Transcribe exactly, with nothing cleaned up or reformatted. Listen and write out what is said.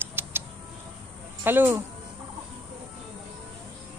Kalu.